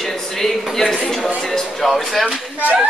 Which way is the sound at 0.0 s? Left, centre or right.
Centre.